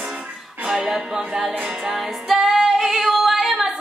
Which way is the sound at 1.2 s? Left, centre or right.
Right.